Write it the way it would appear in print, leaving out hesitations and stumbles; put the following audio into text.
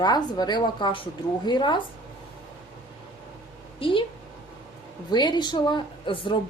Раз, зварила кашу другий раз і вирішила зробити.